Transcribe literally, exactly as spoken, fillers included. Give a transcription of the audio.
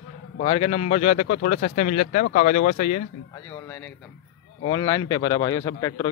बाहर के नंबर जो है देखो थोड़े सस्ते मिल जाते हैं, कागज वगैरह सही है। हाँ जी, ऑनलाइन एकदम। ऑनलाइन पेपर है भाई सब ट्रैक्टर।